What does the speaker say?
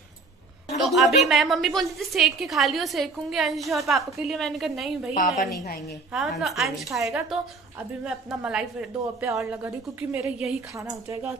तो अभी मैं मम्मी बोलती थी सेक के खा लियो, सेकूंगी अंश और पापा के लिए। मैंने कहा नहीं भाई, पापा नहीं खाएंगे। हाँ मतलब अंश खाएगा। तो अभी मैं अपना मलाई फिर 2 पे और लगा रही हूँ क्योंकि मेरा यही खाना हो जाएगा।